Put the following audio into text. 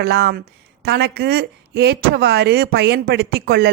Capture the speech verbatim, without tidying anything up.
தனக்கு ஏற்றவாறு பயன்படுத்தி கொள்ள.